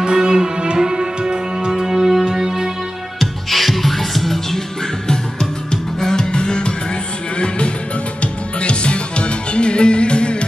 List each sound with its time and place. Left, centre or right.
0.0 s music: right
3.2 s music: centre
5.0 s music: left